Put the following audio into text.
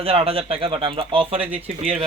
8,000 টাকা, বাট আমরা অফারে দিচ্ছি বিয়ের।